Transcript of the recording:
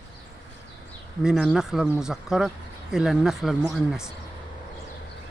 من النخلة المذكرة إلى النخلة المؤنثة.